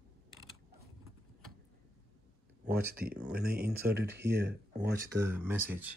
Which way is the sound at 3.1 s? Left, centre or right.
Centre.